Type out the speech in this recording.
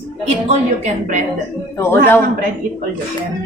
Eat all you can bread. Lahat Oo daw. ng bread, eat all you can.